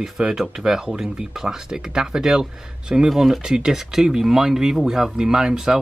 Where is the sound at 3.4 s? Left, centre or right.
Centre.